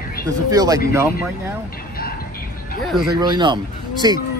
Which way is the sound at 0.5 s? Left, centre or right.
Centre.